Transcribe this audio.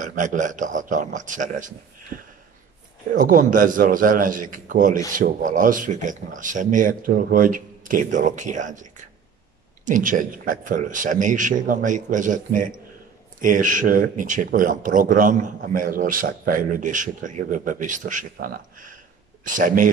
Meg lehet a hatalmat szerezni. A gond ezzel az ellenzéki koalícióval az, függetlenül a személyektől, hogy két dolog hiányzik. Nincs egy megfelelő személyiség, amelyik vezetné, és nincs egy olyan program, amely az ország fejlődését a jövőbe biztosítaná. Személy.